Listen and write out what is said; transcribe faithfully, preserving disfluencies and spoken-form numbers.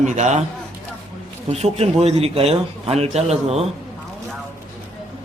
입니다. 그럼 속 좀 보여드릴까요? 반을 잘라서.